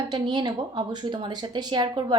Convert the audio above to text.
একটা নিয়ে নেবো, অবশ্যই তোমাদের সাথে শেয়ার করবো।